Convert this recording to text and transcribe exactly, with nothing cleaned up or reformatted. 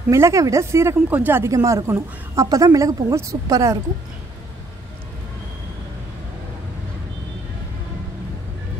மிளகை விட சீரகம் கொஞ்சம் அதிகமாக இருக்கணும். அப்போ தான் மிளகு பொங்கல் சூப்பராக இருக்கும்.